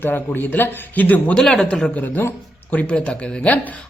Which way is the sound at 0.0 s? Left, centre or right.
Left.